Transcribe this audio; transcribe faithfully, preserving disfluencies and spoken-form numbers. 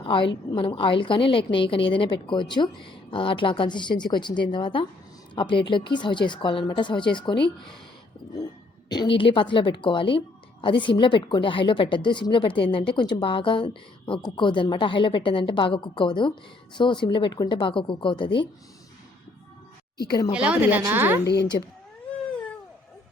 Oil మనం oil కానీ like నెయ్యి కానీ ఏదైనా పెట్టుకోవచ్చు. అట్లా కన్సిస్టెన్సీకి వచ్చిన తర్వాత ఆ ప్లేట్లోకి సర్వ్ చేసుకోవాలన్నమాట. సర్వ్ చేసుకొని ఇడ్లీ పాత్రలో పెట్టుకోవాలి. అది సిమ్లో పెట్టుకోండి, హైలో పెట్టద్దు. సిమ్లో పెడితే ఏంటంటే కొంచెం బాగా కుక్ అవుతుంది అనమాట. హైలో పెట్టేదంటే బాగా కుక్ అవ్వదు. సో సిమ్లో పెట్టుకుంటే బాగా కుక్ అవుతుంది. ఇక్కడ మా పాప రియాక్షన్ చూడండి ఏం చెప్.